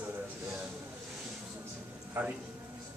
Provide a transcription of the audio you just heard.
Yeah. How do you?